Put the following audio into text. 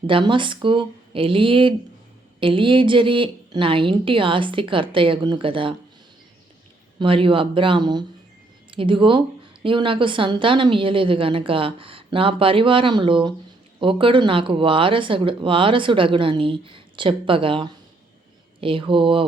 దమస్కు ఎలీయెజెరే నా ఇంటి ఆస్తికర్తయగును కదా. మరియు అబ్రాము, ఇదిగో నీవు నాకు సంతానం ఇయ్యలేదు గనక నా పరివారంలో ఒకడు నాకు వారసుడగునని చెప్పగా, యెహోవా.